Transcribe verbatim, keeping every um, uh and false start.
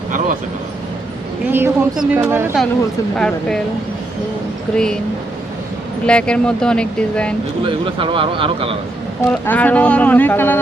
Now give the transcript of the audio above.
আরো আছে কালার। কেউ যদি হোলসেল নিতে পারে তাহলে হোলসেল নিতে পারে। Purple, blue, green, ব্ল্যাকের মধ্যে অনেক ডিজাইন। এগুলো এগুলো ছাড়াও আরো আরো কালার আছে। তাছাড়াও আরো অনেক কালার।